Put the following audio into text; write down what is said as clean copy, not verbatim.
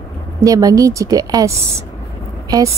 Dia bagi jika S. S.